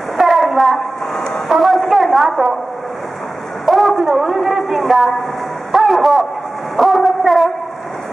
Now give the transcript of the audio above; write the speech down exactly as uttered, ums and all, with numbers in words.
さらにはその事件の後、多くのウイグル人が逮捕・拘束され。